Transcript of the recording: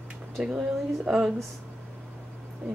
Particularly these Uggs.